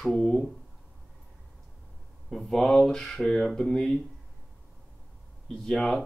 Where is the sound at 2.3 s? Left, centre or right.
Centre.